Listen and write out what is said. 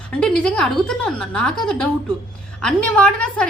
అంటే నిజంగా అడుగుతున్నాను, నాకు అది డౌట్. అన్ని వాడినా సరే.